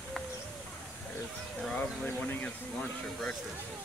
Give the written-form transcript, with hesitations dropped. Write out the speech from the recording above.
It's probably wanting its lunch or breakfast.